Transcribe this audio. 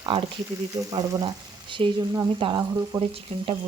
আর খেতে দিতেও পারবো না। সেই জন্য আমি তাড়াহুড়ো করে চিকেনটা।